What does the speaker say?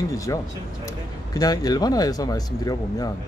생기죠. 그냥 일반화해서 말씀드려보면.